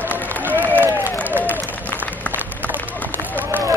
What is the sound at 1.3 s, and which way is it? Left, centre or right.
Applause, right.